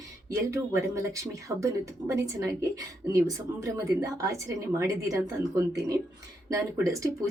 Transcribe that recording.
ಎಲ್ಲರೂ ವರಮಹಾಲಕ್ಷ್ಮಿ ಹಬ್ಬನ ತುಂಬಾ ಚೆನ್ನಾಗಿ ನೀವು ಸಂಭ್ರಮದಿಂದ ಆಚರಣೆ ಮಾಡಿದ್ದೀರಾ ಅಂತ ಅಂದ್ಕೊತೀನಿ. ನಾನು ಕೂಡ ಅಷ್ಟೇ. ಪೂಜೆ.